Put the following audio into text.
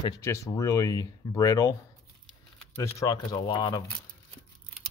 It's just really brittle. This truck has a lot of